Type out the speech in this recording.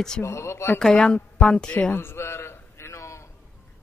В Экаян Пантхе. Those were,